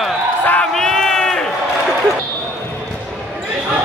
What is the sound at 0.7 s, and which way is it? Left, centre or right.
Crowd, centre.